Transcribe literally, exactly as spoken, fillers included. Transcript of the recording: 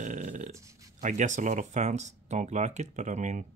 I guess a lot of fans don't like it, but I mean,